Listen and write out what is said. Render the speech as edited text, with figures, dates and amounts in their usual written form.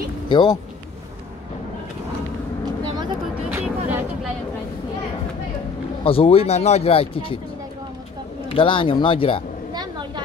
Jó? Nem, az a kötőkék van, csak lejött rá. Az új, mert nagy rá egy kicsit. De lányom, nagy rá. Nem nagy rá.